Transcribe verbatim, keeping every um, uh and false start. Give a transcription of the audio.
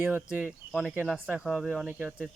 হচ্ছে অনেকে নাস্তা খাওয়াবে, অনেকে হচ্ছে।